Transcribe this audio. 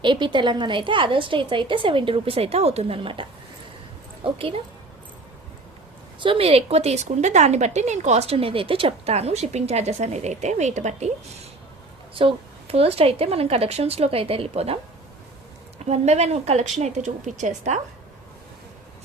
AP, Telangana అయితే. Other states అయితే 70 rupees అయితే అవుతుందన్నమాట. ఓకేనా? సో మీరు ఎక్కువ తీసుకుంటే దాన్ని బట్టి నేను కాస్ట్ అనేది అయితే చెప్తాను, షిప్పింగ్ ఛార్జెస్ అనేది అయితే వెయిట్ బట్టి. సో ఫస్ట్ అయితే మనం కలెక్షన్స్లోకి అయితే వెళ్ళిపోదాం. One by one collection అయితే చూపించేస్తా.